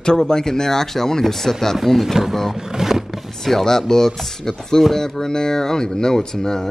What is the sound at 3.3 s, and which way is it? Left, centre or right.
Speech, centre.